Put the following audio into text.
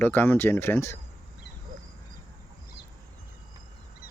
Comment చేయండి friends.